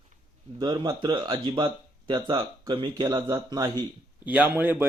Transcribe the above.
दर मात्र अजिबात त्याचा कमी केला जात नाही. यामुळे.